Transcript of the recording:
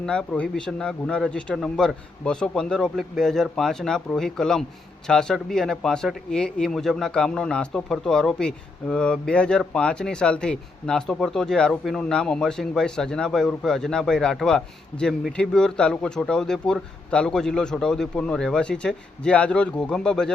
પ્રોહિબિશનના ગુના register number 215/2005ના પ્રોહી કલમ 66B અને 65A E મુજબના કામનો નાસ્તો ફરતો આરોપી 2005ની સાલથી નાસ્તો ફરતો જે આરોપીનું નામ અમરસિંહભાઈ સજનાભાઈ ઉર્ફે અજનાભાઈ રાઠવા, જે મીઠીબોર, તાલુકો છોટાઉદેપુર, તાલુકો જિલ્લો છોટાઉદેપુરનો રહેવાસી છે, જે આજરોજ ઘોઘંબા બજાર.